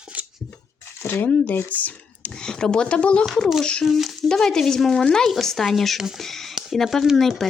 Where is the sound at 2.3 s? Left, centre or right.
Centre.